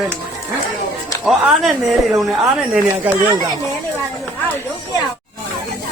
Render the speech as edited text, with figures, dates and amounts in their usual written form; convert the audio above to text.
ဩအားနဲ့နဲနေတော့နဲ့အားနဲ့နဲနေအကြိုက်ပဲဟုတ်လား နဲနေပါလေငါ့ကိုရုပ်ပြအောင်။